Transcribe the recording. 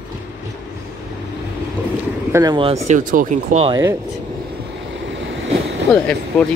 And then while I'm still talking quiet, I'll let everybody